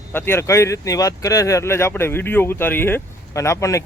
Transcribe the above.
અત્યારે કઈ રીતની વાત કરે છે, એટલે જ આપણે વિડીયો ઉતારી છે અને આપણને.